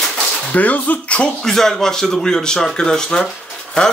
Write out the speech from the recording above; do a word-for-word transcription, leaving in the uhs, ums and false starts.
Beyazıt çok güzel başladı bu yarışa arkadaşlar. Her